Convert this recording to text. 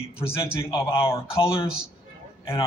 Presenting of our colors and our.